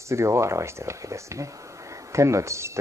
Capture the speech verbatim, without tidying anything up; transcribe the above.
質量を表しているわけですね。天の父。